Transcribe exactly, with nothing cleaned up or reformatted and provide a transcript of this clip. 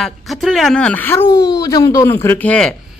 카틀레아는 하루 정도는 그렇게.